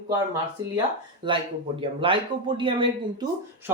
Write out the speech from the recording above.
মার্সিলিয়া, lycopodium. লাইকোপোডিয়ামের কিন্তু